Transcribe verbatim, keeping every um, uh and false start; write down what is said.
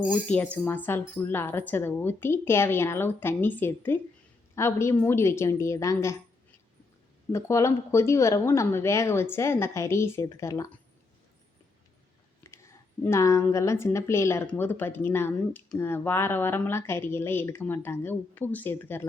ஊற்றியாச்சு. மசால் ஃபுல்லாக அரைச்சதை ஊற்றி தேவையான அளவு தண்ணி சேர்த்து அப்படியே மூடி வைக்க வேண்டியதுதாங்க. இந்த குழம்பு கொதி வரவும் நம்ம வேக வச்ச இந்த கறியை சேர்த்துக்கரலாம். நாங்கள்லாம் சின்ன பிள்ளையில இருக்கும்போது பார்த்திங்கன்னா வார வாரமெல்லாம் கறியெல்லாம் எடுக்க மாட்டாங்க. உப்பு சேர்த்துக்கரலாம்.